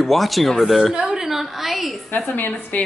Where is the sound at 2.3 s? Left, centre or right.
Left.